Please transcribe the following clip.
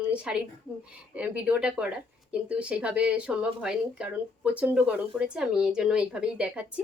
শাড়ির ভিডিওটা করার, কিন্তু সেইভাবে সম্ভব হয়নি, কারণ প্রচণ্ড গরম পড়েছে। আমি এই জন্য এইভাবেই দেখাচ্ছি।